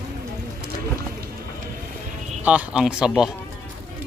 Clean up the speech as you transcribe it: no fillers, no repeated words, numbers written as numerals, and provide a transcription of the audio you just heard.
Ah, ang saba.